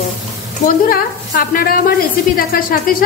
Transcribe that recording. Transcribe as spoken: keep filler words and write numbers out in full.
বন্ধুরা, আপনারা আমার রেসিপি দেখার সাথে সাথে